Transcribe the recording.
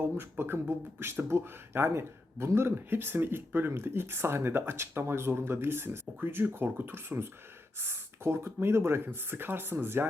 Olmuş. Bakın bu işte bu, yani bunların hepsini ilk bölümde, ilk sahnede açıklamak zorunda değilsiniz. Okuyucuyu korkutursunuz. Korkutmayı da bırakın, sıkarsınız. Yani.